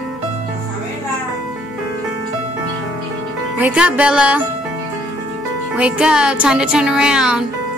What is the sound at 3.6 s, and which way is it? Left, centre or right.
Speech, centre.